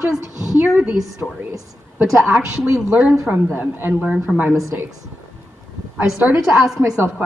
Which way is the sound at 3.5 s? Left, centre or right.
Right.